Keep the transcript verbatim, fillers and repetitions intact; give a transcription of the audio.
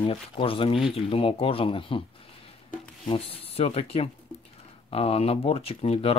Нет, кожзаменитель, думал кожаный. Но все-таки а, наборчик недорогой.